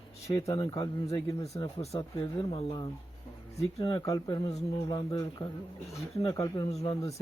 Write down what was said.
Şeytanın kalbimize girmesine fırsat verdirme Allah'ım. Zikrine kalplerimizi nurlandır, zikrine kalplerimizi nurlandır.